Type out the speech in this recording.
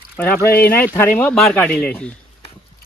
પછી આપણે એના થાળીમાં બહાર કાઢી લઈશું.